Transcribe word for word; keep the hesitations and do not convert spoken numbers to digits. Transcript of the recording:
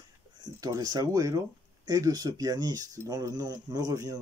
Torres Agüero et de ce pianiste dont le nom me revient.